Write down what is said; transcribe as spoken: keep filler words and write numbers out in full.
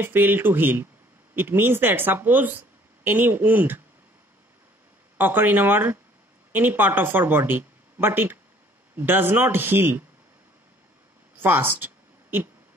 Fail to heal. It means that suppose any wound occur in our any part of our body, but it does not heal fast. It